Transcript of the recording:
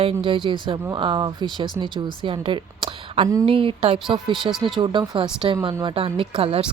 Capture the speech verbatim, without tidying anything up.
Enjoy చేసాము ఆ ఫిషెస్ని చూసి. అంటే అన్ని టైప్స్ ఆఫ్ ఫిషెస్ని చూడడం ఫస్ట్ టైం అనమాట. అన్ని కలర్స్.